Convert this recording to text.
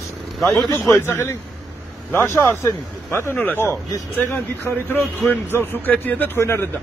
გაიკეთოთ გვერდი. სახელი? ლაშა არსენიძე. ბატონო ლაშა. ხო, გისმენთ. წეღან გითხარით, რომ თქვენ გზავს უკეთია და თქვენ არ და.